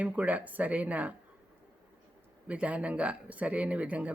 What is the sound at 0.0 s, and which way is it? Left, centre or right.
Speech, right.